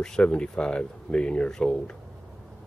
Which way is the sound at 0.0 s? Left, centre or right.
Centre.